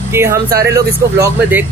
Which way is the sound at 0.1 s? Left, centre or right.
Centre.